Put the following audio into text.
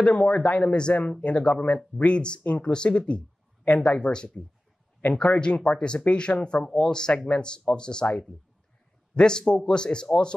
Furthermore, dynamism in the government breeds inclusivity and diversity, encouraging participation from all segments of society. This focus is also